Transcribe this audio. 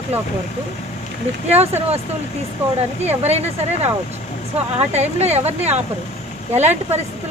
Clock వరకు నిత్యావసర వస్తువులు తీసుకోవడానికి ఎవరైనా సరే రావచ్చు. సో ఆ టైంలో ఎవరిని ఆపరు. ఎలాంటి పరిస్థితులు.